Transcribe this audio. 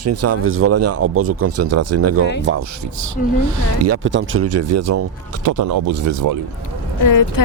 Rocznica wyzwolenia obozu koncentracyjnego w Auschwitz. I ja pytam, czy ludzie wiedzą, kto ten obóz wyzwolił.